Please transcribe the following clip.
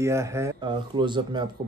लिया है। क्लोजअप में आपको।